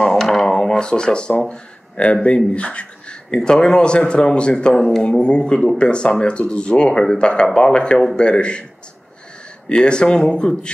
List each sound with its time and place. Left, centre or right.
0.0 s a sound: centre
0.6 s speech: centre
1.4 s a sound: centre
2.2 s speech: left
4.7 s speech: centre
5.0 s speech: centre
9.7 s speech: centre